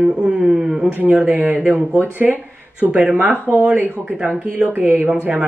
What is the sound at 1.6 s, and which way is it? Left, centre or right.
Speech, right.